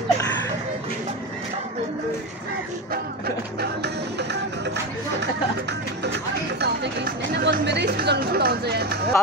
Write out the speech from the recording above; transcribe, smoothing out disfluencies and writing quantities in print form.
बरु मेरै स्पिकर ठुलो आउँछ यार।